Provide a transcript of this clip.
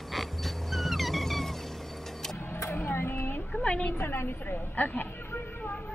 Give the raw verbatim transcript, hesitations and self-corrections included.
Good morning. Good morning. ten ninety-three. Okay.